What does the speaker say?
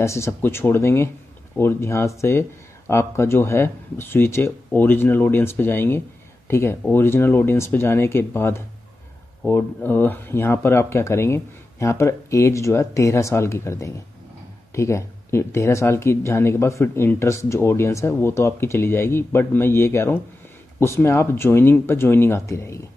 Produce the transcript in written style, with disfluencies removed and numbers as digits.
ऐसे सब कुछ छोड़ देंगे और यहाँ से आपका जो है स्विच है ओरिजिनल ऑडियंस पे जाएंगे, ठीक है। ओरिजिनल ऑडियंस पे जाने के बाद और यहाँ पर आप क्या करेंगे, यहाँ पर एज जो है 13 साल की कर देंगे, ठीक है। 13 साल की जाने के बाद फिर इंटरेस्ट जो ऑडियंस है वो तो आपकी चली जाएगी, बट मैं ये कह रहा हूँ उसमें आप ज्वाइनिंग पर ज्वाइनिंग आती रहेगी।